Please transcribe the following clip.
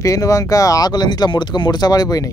పేనుబంక ఆకులన్నీ ఇట్లా ముడతపడిపోయినాయి.